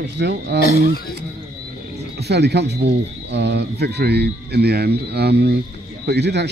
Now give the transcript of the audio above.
Still, a fairly comfortable victory in the end, but you did actually.